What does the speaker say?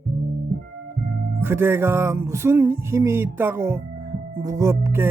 그대가 무슨 힘이 있다고 무겁게.